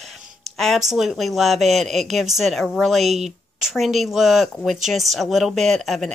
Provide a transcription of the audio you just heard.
I absolutely love it. It gives it a really trendy look with just a little bit of an